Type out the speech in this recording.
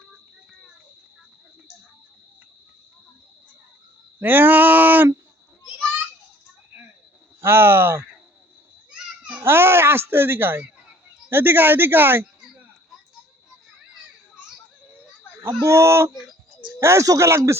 রেহান, হ্যাঁ, এই আসতে, এদিকে আয়, এদিকে আয়, এদিকে আয়। আব্বু, এই চোখে লাগবে।